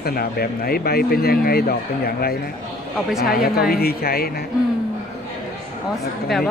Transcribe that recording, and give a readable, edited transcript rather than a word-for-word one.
ษณะแบบไหนใบเป็นยังไงดอกเป็นอย่างไรนะ เอาไปใช้ยังไง แล้วก็วิธีใช้นะ อืมอ๋อแบบว่า